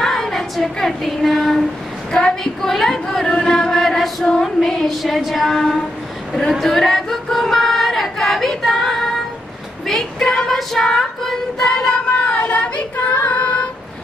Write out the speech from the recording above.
చ కఠిన కవికుల గురునవరసోన్మేషజా ఋతురఘుకుమార కవిత విక్రమ శాకుంతల మాలవికా.